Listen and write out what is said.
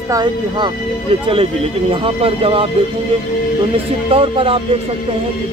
है कि हाँ ये चलेगी। लेकिन यहाँ पर जब आप देखेंगे तो निश्चित तौर पर आप देख सकते हैं कि।